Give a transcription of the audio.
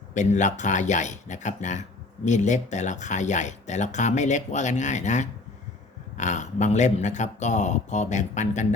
เป็นราคาใหญ่นะครับนะมีดเล็กแต่ราคาใหญ่ แต่ราคาไม่เล็กว่ากันง่ายนะ บางเล่มนะครับก็พอแบ่งปันกัน